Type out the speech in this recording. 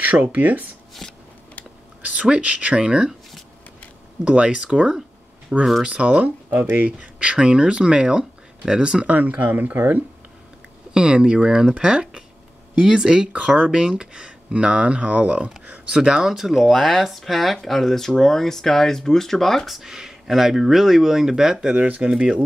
Tropius, Switch Trainer, Gliscor, Reverse Holo of a Trainer's Mail. That is an uncommon card. And the rare in the pack is a Carbink non-holo. So down to the last pack out of this Roaring Skies booster box, and I'd be really willing to bet that there's going to be at